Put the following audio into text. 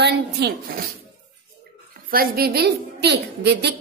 One thing. First we will tick with the.